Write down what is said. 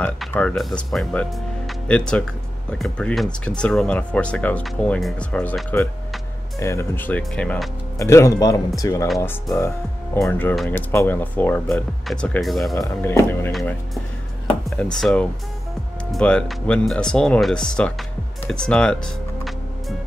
Hard at this point, but it took like a pretty considerable amount of force. Like I was pulling as hard as I could, and eventually it came out. I did it on the bottom one too, and I lost the orange O-ring. It's probably on the floor, but it's okay because I'm getting a new one anyway. And so, but when a solenoid is stuck, it's not